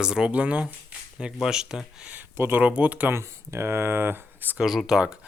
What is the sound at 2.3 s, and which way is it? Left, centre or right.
Speech, right.